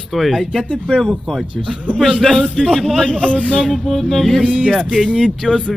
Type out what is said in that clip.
Стоїть? А яке ти пиво хочеш? Скільки питань по одному, по одному. Львівське, нічого собі.